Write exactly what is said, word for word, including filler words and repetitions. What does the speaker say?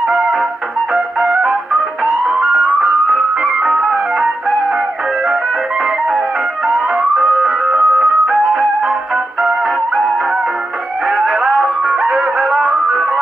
(no speech)